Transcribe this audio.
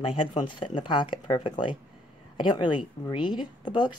My headphones fit in the pocket perfectly. I don't really read the books.